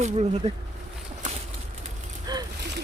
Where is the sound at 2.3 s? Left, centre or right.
Centre.